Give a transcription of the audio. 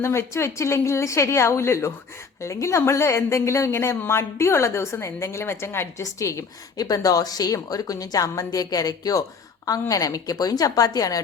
ഒന്നും വെച്ചില്ലെങ്കിൽ ശരിയാവില്ലല്ലോ. അല്ലെങ്കിൽ നമ്മൾ എന്തെങ്കിലും ഇങ്ങനെ മടിയുള്ള ദിവസം എന്തെങ്കിലും വെച്ചങ്ങ് അഡ്ജസ്റ്റ് ചെയ്യും. ഇപ്പം ദോശയും ഒരു കുഞ്ഞു ചമ്മന്തിയൊക്കെ അരയ്ക്കോ, അങ്ങനെ മിക്കപ്പോഴും ചപ്പാത്തിയാണ്.